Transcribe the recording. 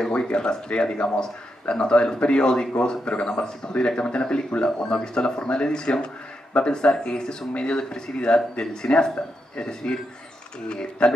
Y que rastrea, digamos, las notas de los periódicos, pero que no ha participado directamente en la película o no ha visto la forma de la edición, va a pensar que este es un medio de expresividad del cineasta. Es decir, tal vez